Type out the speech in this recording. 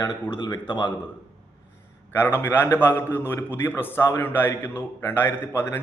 കൂടുതൽ വ്യക്തമാകുന്നത്. കാരണം ഇറാന്റെ ഭാഗത്ത് നിന്ന് ഒരു പുതിയ പ്രസ്താവന ഉണ്ടായിരിക്കുന്നു. 2015